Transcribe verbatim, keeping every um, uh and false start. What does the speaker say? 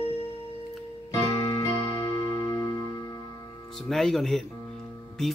So now you're gonna hit B.